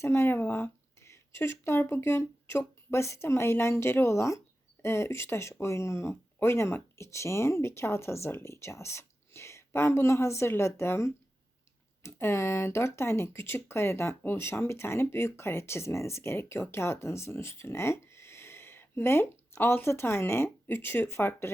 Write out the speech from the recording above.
Merhaba. Çocuklar, bugün çok basit ama eğlenceli olan üç taş oyununu oynamak için bir kağıt hazırlayacağız. Ben bunu hazırladım. 4 tane küçük kareden oluşan bir tane büyük kare çizmeniz gerekiyor kağıdınızın üstüne. Ve 6 tane, üçü farklı.